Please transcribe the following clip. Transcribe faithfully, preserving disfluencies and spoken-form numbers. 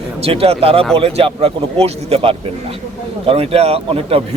যেটা তারা বলে যে আপনারা কোনো পোস্ট দিতে পারবেন না, কারণ এটা অনেকটা।